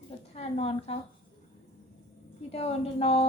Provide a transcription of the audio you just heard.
ดูท่านอนเขา พี่โดนนอ